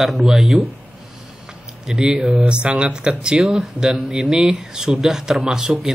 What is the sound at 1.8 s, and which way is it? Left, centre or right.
Speech, centre.